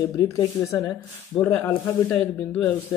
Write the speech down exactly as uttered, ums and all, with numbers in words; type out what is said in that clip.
ये वृत्त का इक्वेशन है। बोल रहा है अल्फा बीटा एक बिंदु है, उससे।